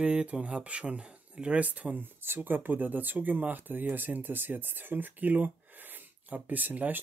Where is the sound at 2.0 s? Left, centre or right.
Right.